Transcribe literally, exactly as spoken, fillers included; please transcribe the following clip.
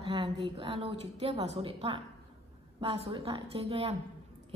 Hàng thì cứ alo trực tiếp vào số điện thoại, ba số điện thoại trên cho em.